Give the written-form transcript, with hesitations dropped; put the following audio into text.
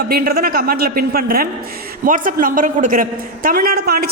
அப்படின்றத நான் கமெண்ட்டில் பின் பண்ணுறேன். வாட்ஸ்அப் நம்பரும் கொடுக்குறேன். தமிழ்நாடு.